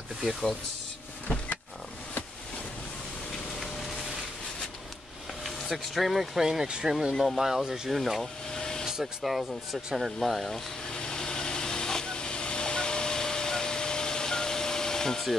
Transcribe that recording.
The vehicle, it's extremely clean, extremely low miles, as you know, 6,600 miles. You can see.